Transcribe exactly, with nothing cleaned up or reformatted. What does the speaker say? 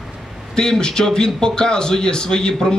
Тим, що він показує свої.